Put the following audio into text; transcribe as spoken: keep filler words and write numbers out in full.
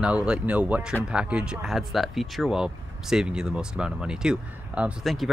I'll let you know what trim package adds that feature while saving you the most amount of money too. Um, so thank you very